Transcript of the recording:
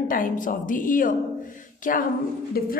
Times of the year. क्या हम different